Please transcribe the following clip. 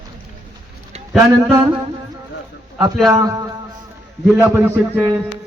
त्यानंतर आपल्या जिल्हा परिषदचे.